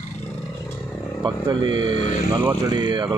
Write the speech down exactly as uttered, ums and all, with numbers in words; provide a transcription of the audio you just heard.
ಪಕ್ಕದಲ್ಲಿ ನಲ್ವತ್ತಡಿ ಅಗಲ.